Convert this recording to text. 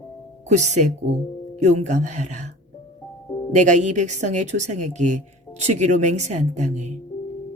굳세고 용감하라. 내가 이 백성의 조상에게 주기로 맹세한 땅을.